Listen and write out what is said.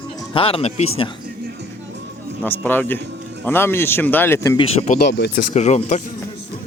Гарна пісня. Насправді. Вона мені чим далі, тим більше подобається, скажу вам так.